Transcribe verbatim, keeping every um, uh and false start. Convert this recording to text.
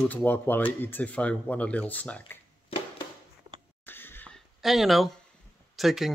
To walk while I eat if I want a little snack. And you know, taking